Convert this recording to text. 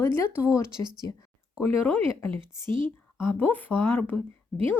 Для творчості, кольорові олівці або фарби, білий.